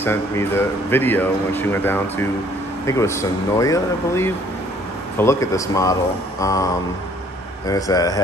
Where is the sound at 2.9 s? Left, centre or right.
Centre.